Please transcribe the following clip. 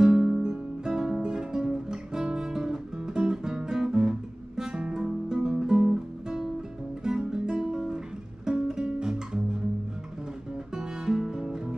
(no speech)